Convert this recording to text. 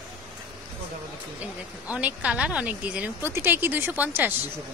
এই দেখেন অনেক কালার, অনেক ডিজাইন, প্রতিটাই কি 250?